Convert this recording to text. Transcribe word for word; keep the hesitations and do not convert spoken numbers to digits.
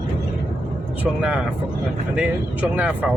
ช่วงหน้าฝนอันนี้ช่วงหน้าฝ